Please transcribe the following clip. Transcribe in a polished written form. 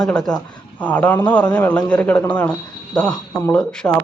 കിടക്കുക. പാടമാണെന്ന് പറഞ്ഞാൽ വെള്ളം കയറി കിടക്കുന്നതാണ്. ഇതാ നമ്മൾ.